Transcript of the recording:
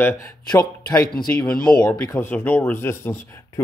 The chuck tightens even more because there's no resistance to